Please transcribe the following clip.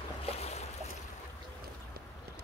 (no speech)